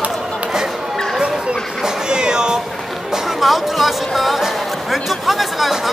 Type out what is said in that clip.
이에요. 무릎 마운트로 할 수 있다. 왼쪽 팜에서 가야 된다.